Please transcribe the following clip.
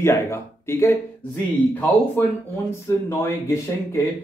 आएगा, ठीक है। Sie kaufen uns neue Geschenke।